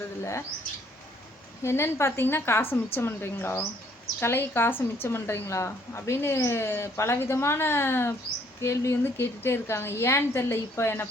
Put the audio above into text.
இல்லை. என்னென்னு பார்த்தீங்கன்னா, காசை மிச்சம் பண்ணுறீங்களா, கலை காசை மிச்சம் பண்ணுறீங்களா அப்படின்னு பலவிதமான கேள்வி வந்து கேட்டுகிட்டே இருக்காங்க. ஏன்னு தெரில. இப்போ என்னை.